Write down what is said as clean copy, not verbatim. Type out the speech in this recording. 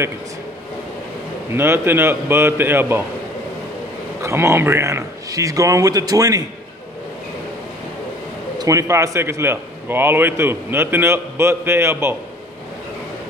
Seconds. Nothing up but the elbow. Come on, Brianna. She's going with the 20. 25 seconds left. Go all the way through. Nothing up but the elbow.